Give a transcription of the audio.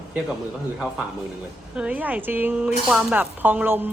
เทียบกับมือก็คือเท่าฝ่ามือหนึ่งเลย เฮ้ย ใหญ่จริง มีความแบบพองลม